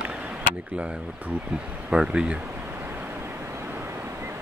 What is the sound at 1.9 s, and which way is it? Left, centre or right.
Speech, centre.